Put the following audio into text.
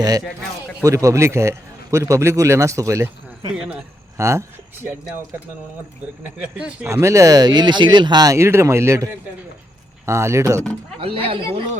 है, पूरी पब्लिक है, पूरी पब्लिक को लेना तो पहले. ಹಾಂ, ಆಮೇಲೆ ಇಲ್ಲಿ ಸಿಗ್ಲಿಲ್ಲ. ಹಾಂ, ಇಡ್ರಿ ಅಮ್ಮ, ಇಲ್ಲಿ ಇಡ್ರಿ. ಹಾಂ, ಅಲ್ಲಿ ಇಡ್ರಿ ಅದು. ಅಲ್ಲಿ ಹೋಲು.